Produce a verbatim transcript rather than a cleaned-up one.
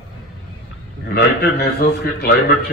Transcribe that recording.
United Nations के climate.